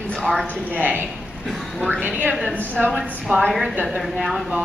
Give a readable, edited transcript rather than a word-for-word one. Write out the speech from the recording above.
Are today. Were any of them so inspired that they're now involved?